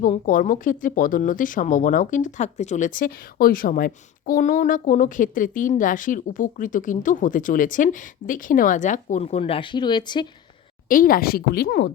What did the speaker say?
এবং কর্মক্ষেত্রে পদোন্নতির সম্ভাবনাও কিন্তু থাকতে চলেছে ওই সময়। কোনো না কোনো ক্ষেত্রে তিন রাশির উপকৃত কিন্তু হতে চলেছেন। দেখে নেওয়া যাক কোন কোন রাশি রয়েছে এই রাশিগুলির মধ্যে।